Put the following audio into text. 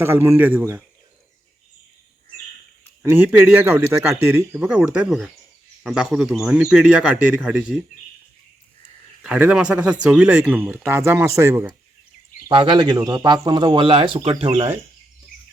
कालमुंडी आहे ती बघा. आणि ही पेढी या गावली त्या काटेरी, हे बघा उडतायत बघा, आणि दाखवतो तुम्हाला. आणि पेढी या काटेरी खाडीची. खाडीचा मासा कसा चवीला एक नंबर, ताजा मासा आहे बघा. पागाला गेलो होता, पाक पण आता वला आहे, सुकट ठेवला आहे.